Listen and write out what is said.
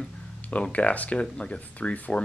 A little gasket, like a 3-4